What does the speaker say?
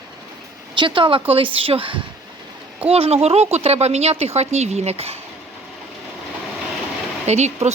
Читала колись, що кожного року треба міняти хатній віник. Рік.